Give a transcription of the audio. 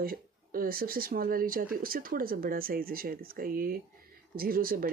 सबसे स्मॉल वाली चाहती हूँ, उससे थोड़ा सा बड़ा साइज़ है शायद इसका, ये 0 से बड़े।